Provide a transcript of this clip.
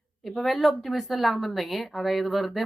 ഇപ്പൊ well optimised അല്ലാന്നുണ്ടെങ്കിൽ, അതായത് വെറുതെ